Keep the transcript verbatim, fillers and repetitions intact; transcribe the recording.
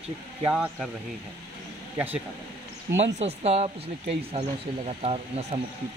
क्या कर रहे हैं, कैसे कर रहे हैं? मन संस्था पिछले कई सालों से लगातार नशा मुक्ति।